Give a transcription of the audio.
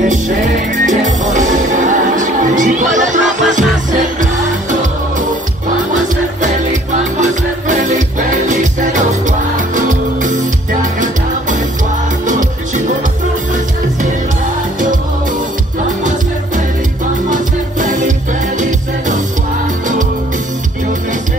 Sé que volverás. Si con otro pasas el rato, vamos a ser feliz, vamos a ser feliz, felices los cuatro. Te agrandamos el cuarto. Si con otro pasas el rato, vamos a ser feliz, vamos a ser feliz, felices los cuatro. Yo te